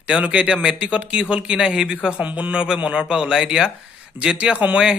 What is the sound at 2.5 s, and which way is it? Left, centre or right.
A man's voice, right.